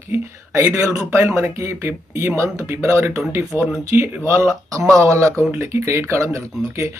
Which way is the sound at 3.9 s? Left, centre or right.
Right.